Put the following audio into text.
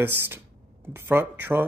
Front trunk.